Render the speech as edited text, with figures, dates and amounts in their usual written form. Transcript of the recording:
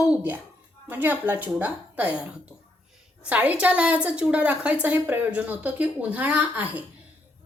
होऊ द्या, म्हणजे आपला चिवडा तयार होतो. साळीच्या लाह्याचा चिवडा दाखवायचं हे प्रयोजन होतं की उन्हाळा आहे.